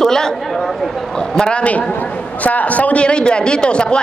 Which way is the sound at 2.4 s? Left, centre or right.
Left.